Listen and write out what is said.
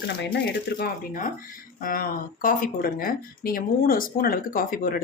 நம்ம என்ன எடுத்திருக்கோம் அப்படின்னா காஃபி பவுடருங்க. நீங்கள் 3 ஸ்பூன் அளவுக்கு காஃபி பவுடர்.